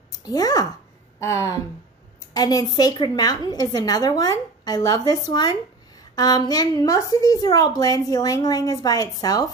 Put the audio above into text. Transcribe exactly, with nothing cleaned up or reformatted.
Yeah. Um, and then Sacred Mountain is another one. I love this one. Um, and most of these are all blends. Ylang Ylang is by itself.